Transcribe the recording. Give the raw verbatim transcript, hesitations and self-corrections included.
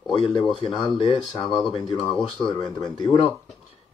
Hoy el devocional de sábado veintiuno de agosto del dos mil veintiuno.